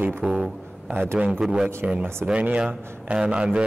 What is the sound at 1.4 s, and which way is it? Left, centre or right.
Speech, centre.